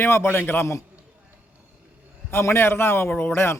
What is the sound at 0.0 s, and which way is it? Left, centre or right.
Speech, left.